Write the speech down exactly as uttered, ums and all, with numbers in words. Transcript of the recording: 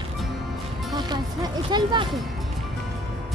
Papá es, es salvaje.